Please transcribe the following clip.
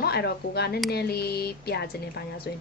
နော်အဲ့တော့ကိုကနည်းနည်းလေးပြချင်တယ်ဘာညာဆိုရင်။